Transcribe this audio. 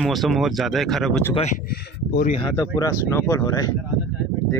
मौसम बहुत ज़्यादा ही ख़राब हो चुका है और यहाँ तो पूरा स्नोफॉल हो रहा है।